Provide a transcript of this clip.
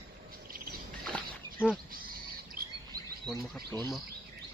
โดนบ่ครับ โดนบ่